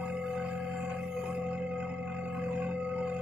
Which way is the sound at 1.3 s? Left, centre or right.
Right.